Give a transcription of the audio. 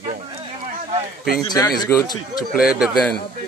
Pink team is good to play, but then